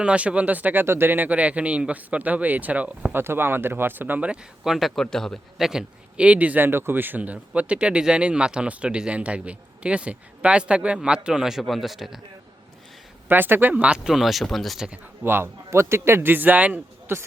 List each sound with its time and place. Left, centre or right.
0.0 s speech: centre
3.2 s speech: right
4.3 s a man's voice: centre
13.2 s a man's voice: right; by 14.8 s centre
15.2 s speech: right
17.1 s speech: right